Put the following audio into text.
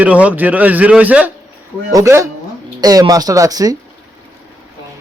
Zero হোক, zero, zero হয়েছে। ওকে, এ মাছটা রাখছি।